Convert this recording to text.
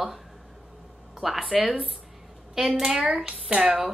glasses in there. So